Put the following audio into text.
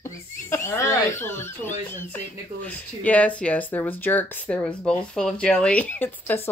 All right. Full of toys and St. Nicholas too. Yes, yes. There was jerks. There was bowls full of jelly. It's this.